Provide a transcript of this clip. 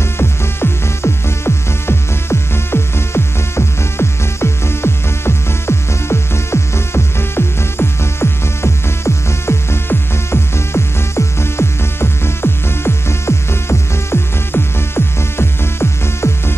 (no speech)